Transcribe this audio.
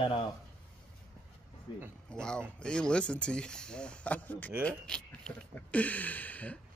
Off. Wow, he listened to you. Yeah.